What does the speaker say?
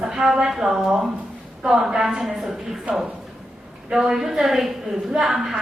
สภาพแวดล้อม ก่อนการชันสูตรพลิกศพ โดยทุจริตหรือเพื่ออำพราง